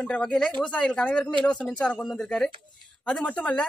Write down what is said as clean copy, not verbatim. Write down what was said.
என்ற வகையில விவசாயிகளுக்கு அனைவருக்குமே இலவச மின்சாரம் கொண்டு வந்திருக்காரு. அது மட்டுமல்ல.